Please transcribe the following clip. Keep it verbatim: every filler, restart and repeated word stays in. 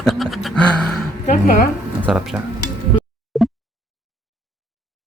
Sarap na. Masarap siya.